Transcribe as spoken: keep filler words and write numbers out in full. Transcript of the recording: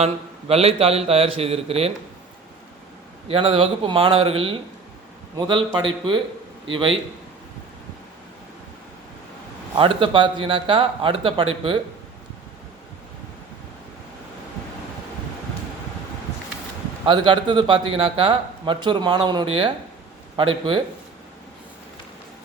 நான் வெள்ளைத்தாளில் தயார் செய்திருக்கிறேன். எனது வகுப்பு மாணவர்களில் முதல் படைப்பு இவை. அடுத்து பார்த்தீங்கன்னாக்கா அடுத்த படைப்பு. அதுக்கு அடுத்தது பார்த்தீங்கன்னாக்கா மற்றொரு மாணவனுடைய படைப்பு.